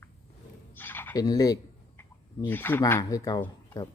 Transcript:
เป็นเลขมีที่มาคือเก่าครับ